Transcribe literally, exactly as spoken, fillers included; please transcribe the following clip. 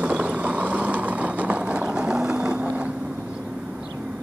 (no speech)